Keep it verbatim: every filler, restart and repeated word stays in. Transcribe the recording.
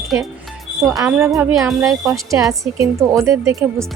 তো আমরা ভাবি আমরাই কষ্টে আছি, কিন্তু ওদের দেখে বুঝতে।